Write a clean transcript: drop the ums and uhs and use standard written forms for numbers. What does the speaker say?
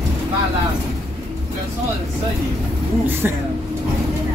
Malade. Le son de ça, il est ouf, man.